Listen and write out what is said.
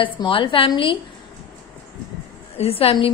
Small family. This family.